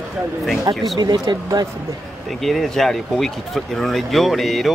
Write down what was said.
Happy Thank you so much. belated birthday. Thank you. Era ekyali ku wiiki leero.